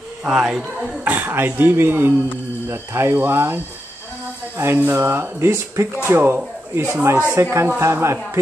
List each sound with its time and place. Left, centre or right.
0.4 s speech: centre
1.0 s speech: right
7.3 s speech: right